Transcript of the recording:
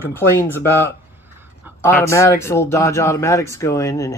Complains about automatics, old Dodge automatics go in and